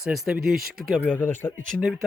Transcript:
Seste bir değişiklik yapıyor arkadaşlar. İçinde bir tane